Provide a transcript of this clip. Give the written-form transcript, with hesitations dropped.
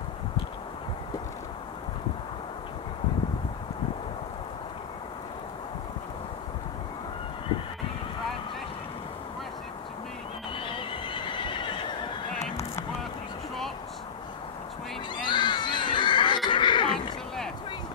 Transition progressive to medium walk. M working trot. Between M and C working canter left.